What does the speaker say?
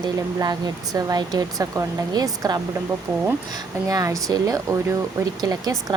എന്തെങ്കിലും black heads, white heads ഒക്കെ ഉണ്ടെങ്കിൽ സ്ക്രബ് ഇടുമ്പോൾ പോവും. ഞാൻ ആഴ്ചയിൽ ഒരിക്കലൊക്കെ സ്ക്രബ്.